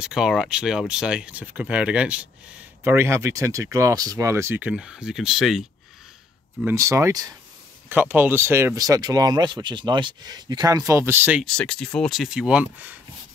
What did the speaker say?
Car, actually, I would say, to compare it against. Very heavily tinted glass as well, as you can see from inside. Cup holders here in the central armrest, which is nice. You can fold the seat 60-40 if you want.